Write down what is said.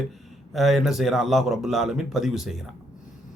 என்ன செய்கிறான்? அல்லாஹ் ரபுல் ஆலமீன் பதிவு செய்கிறான்.